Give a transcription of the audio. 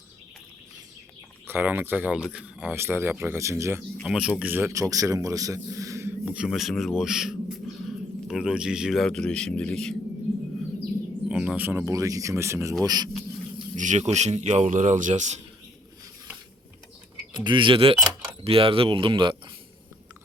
Karanlıkta kaldık. Ağaçlar yaprak açınca. Ama çok güzel, çok serin burası. Bu kümesimiz boş. Burada o civcivler duruyor şimdilik. Ondan sonra buradaki kümesimiz boş. Cüce koşin yavruları alacağız. Düzce'de bir yerde buldum da.